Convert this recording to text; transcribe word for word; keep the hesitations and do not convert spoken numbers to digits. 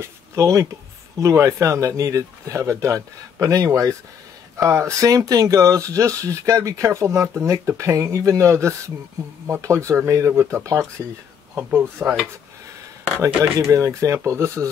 The only lure I found that needed to have it done. But anyways, uh, same thing goes. Just you gotta be careful not to nick the paint, even though this my plugs are made with epoxy on both sides. Like I give you an example. This is